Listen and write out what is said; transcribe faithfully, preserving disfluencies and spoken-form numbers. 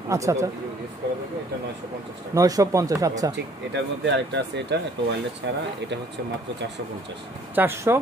আচ্ছা আচ্ছা, ইউজ করা যাবে। এটা নয়শো পঞ্চাশ টাকা। নয়শো পঞ্চাশ। আচ্ছা, ঠিক এটার মধ্যে আরেকটা আছে, এটা একটা ওয়্যারলেস ছাড়া, এটা হচ্ছে মাত্র চারশো পঞ্চাশ। চারশো।